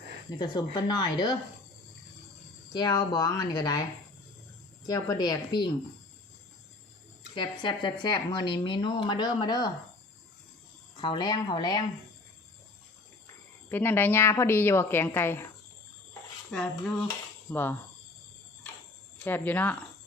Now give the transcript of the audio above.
นี่ก็ส้มปลาน้อยเด้อ แจ่วบองอันนี้ก็ได้ แจ่วปลาแดกปิ้ง แซ่บแซ่บแซ่บแซ่บ มื้อนี้เมนูมาเด้อ มาเด้อ ข้าวแลง ข้าวแลง เป็นจั่งใดย่า พอดีอยู่บ่แกงไก่ แซ่บอยู่ บ่ แซ่บอยู่เนาะ